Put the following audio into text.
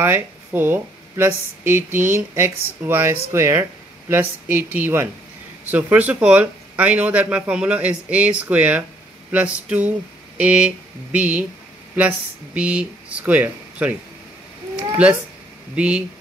Y4 plus 18xy square plus 81. So first of all, I know that my formula is a square plus 2ab plus b square, sorry, plus b